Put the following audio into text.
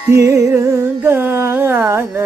இருங்கான.